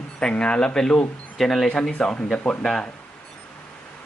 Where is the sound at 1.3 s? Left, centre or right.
Centre.